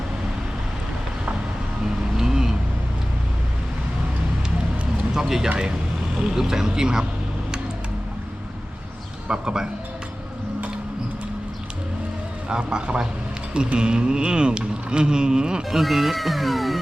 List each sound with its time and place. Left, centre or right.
2.1 s vehicle: centre
5.1 s a sound: centre
6.3 s speech: centre
9.2 s speech: right
12.5 s a sound: right
15.7 s speech: centre